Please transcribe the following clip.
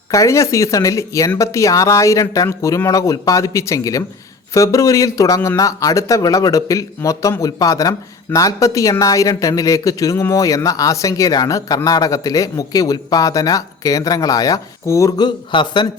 കഴിഞ്ഞ സീസണിൽ 86,000 ടൺ കുരുമുളക് ഉൽപ്പാദിപ്പിച്ചെങ്കിലും ഫെബ്രുവരിയിൽ തുടങ്ങുന്ന അടുത്ത വിളവെടുപ്പിൽ മൊത്തം ഉൽപ്പാദനം 48,000 ടണ്ണിലേക്ക് ചുരുങ്ങുമോ എന്ന ആശങ്കയിലാണ് കർണാടകത്തിലെ മുഖ്യ ഉൽപ്പാദന കേന്ദ്രങ്ങളായ കൂർഗ്, ഹസൻ,